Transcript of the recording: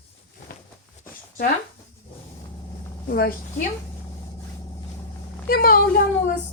Ще легкі. І ми оглянули.